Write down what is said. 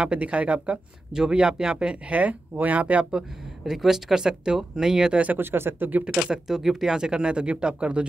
पे दिखाएगा आपका जो भी आप यहाँ पे है वो यहाँ पे आप रिक्वेस्ट कर सकते हो, नहीं है तो ऐसा कुछ कर सकते हो, गिफ्ट कर सकते हो, गिफ्ट यहाँ से करना है तो गिफ्ट आप कर दो।